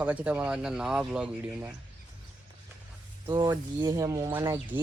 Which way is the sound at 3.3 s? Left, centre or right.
Centre.